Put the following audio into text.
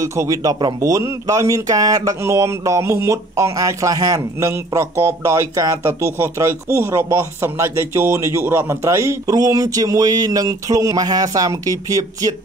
COVID-19 ដោយមានការដឹកនាំដ៏មោះមុតអង់អាចក្លាហាន និងប្រកបដោយការទទួលខុសត្រូវខ្ពស់របស់សម្ដេចតេជោនាយករដ្ឋមន្ត្រី រួមជាមួយនឹងធ្លុងមហាសាមគ្គីភាពជាតិ។